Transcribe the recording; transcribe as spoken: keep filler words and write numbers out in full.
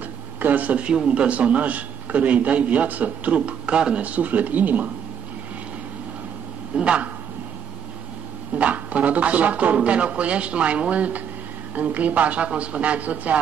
Ca să fiu un personaj căruia îi dai viață, trup, carne, suflet, inimă? Da. Da. Paradoxul așa cum te actorului. Locuiești mai mult în clipa, așa cum spunea Țuțea,